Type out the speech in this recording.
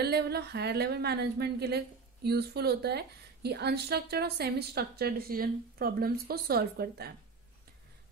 Level और higher level management के लिए यूजफुल होता है। ये अनस्ट्रक्चर्ड और semi structured decision problems को सॉल्व करता है।